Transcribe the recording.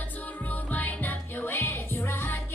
Too rude, wind up your waist. You're a hot.